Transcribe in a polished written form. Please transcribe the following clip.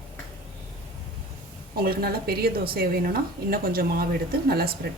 உங்களுக்கு நல்லா பெரிய தோசையை வேணும்னா இன்னும் கொஞ்சம் மாவு எடுத்து நல்லா ஸ்ப்ரெட்.